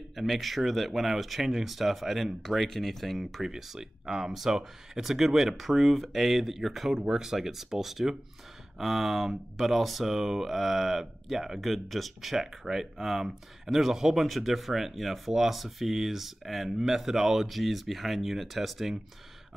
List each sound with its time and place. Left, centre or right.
0.1 s speech: centre
3.4 s speech: centre